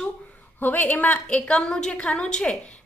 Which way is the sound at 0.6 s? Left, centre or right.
Left.